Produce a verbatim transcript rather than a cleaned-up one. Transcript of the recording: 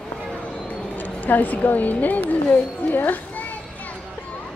賢いね、ズレちゃん。